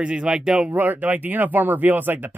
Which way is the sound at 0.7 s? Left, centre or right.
Right.